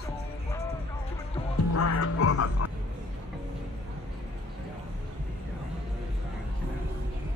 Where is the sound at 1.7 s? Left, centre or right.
Left.